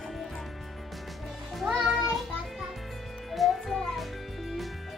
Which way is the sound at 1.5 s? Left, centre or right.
Centre.